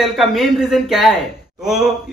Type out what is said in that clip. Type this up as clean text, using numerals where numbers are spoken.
का main reason क्या है? तो।